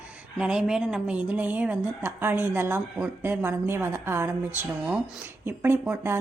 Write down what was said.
நிறைய பேர் நம்ம இதுலேயே வந்து தக்காளி இதெல்லாம் போட்டு மறுபடியும் வதக்க ஆரம்பிச்சிடுவோம். இப்படி போட்டாலும்.